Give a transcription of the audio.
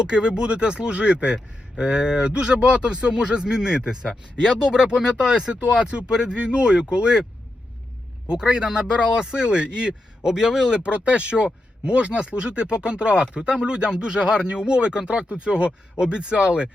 Поки ви будете служити. Дуже багато всього може змінитися. Я добре пам'ятаю ситуацію перед війною, коли Україна набирала сили і об'явили про те, що можна служити по контракту. Там людям дуже гарні умови контракту цього обіцяли.